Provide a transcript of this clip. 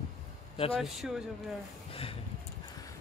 His wife's shoe is over there.